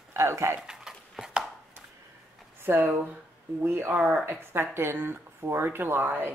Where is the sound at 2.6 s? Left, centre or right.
Right.